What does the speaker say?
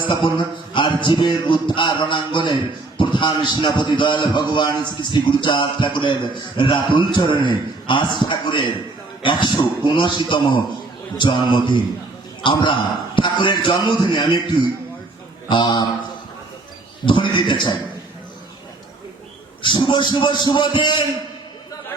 স্থাপন আর জীবের উদ্ধার রণাঙ্গনের প্রধান সেনাপতি দয়াল ভগবান শ্রী শ্রী গুরুচাঁদ ঠাকুরের রাতুল চরণে আজ ঠাকুরের 179তম জন্মদিন। আমরা ঠাকুরের জন্মদিনে আমি একটু ধ্বনি দিতে চাই। শুভ শুভ শুভ দিন।